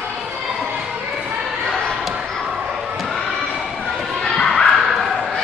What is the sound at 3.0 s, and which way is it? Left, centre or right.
Crowd, centre.